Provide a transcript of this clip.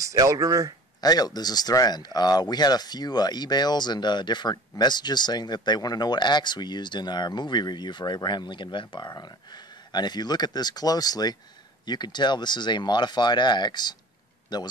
Elgrimr. Hey, this is Thrand. We had a few emails and different messages saying that they want to know what axe we used in our movie review for Abraham Lincoln Vampire Hunter. And if you look at this closely, you can tell this is a modified axe that was